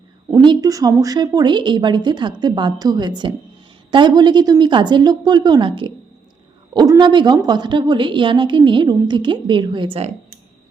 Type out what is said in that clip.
উনি একটু সমস্যায় পড়ে এই বাড়িতে থাকতে বাধ্য হয়েছেন, তাই বলে কি তুমি কাজের লোক বলবে ওনাকে? অরুণা বেগম কথাটা বলে ইয়ানাকে নিয়ে রুম থেকে বের হয়ে যায়।